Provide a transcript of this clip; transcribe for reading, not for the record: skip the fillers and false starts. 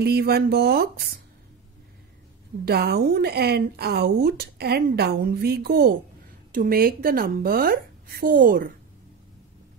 Leave one box. Down and out and down we go to make the number 4.